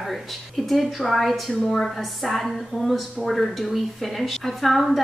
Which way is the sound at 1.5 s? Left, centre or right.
Centre.